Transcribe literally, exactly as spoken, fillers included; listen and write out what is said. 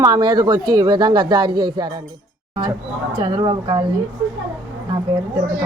మా మీదకి వచ్చి ఈ విధంగా దాడి చేశారండి. చంద్రబాబు కాలనీ. నా పేరు తిరుపతి.